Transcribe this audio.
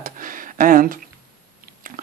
And